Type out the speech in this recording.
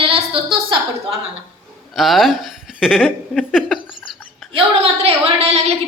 असतो तोच सापडतो आम्हाला. आ? एवढं मात्र आहे, ओरडायला लागलं की.